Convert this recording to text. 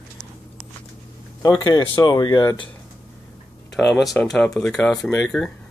Okay, so we got Thomas on top of the coffee maker.